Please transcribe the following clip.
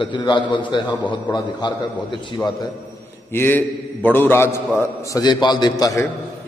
कत्यूरी राजवंश का यहाँ बहुत बड़ा दिखा रखा है, बहुत अच्छी बात है। ये बड़ो राज सजयपाल देवता है।